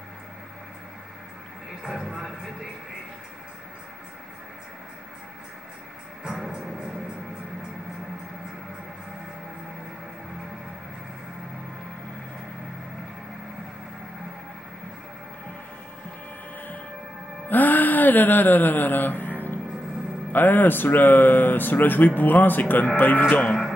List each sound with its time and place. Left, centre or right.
1.8 s speech: centre
17.5 s a sound: left
20.3 s speech: left
23.4 s speech: centre